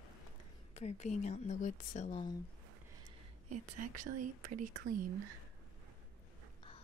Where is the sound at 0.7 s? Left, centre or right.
Left.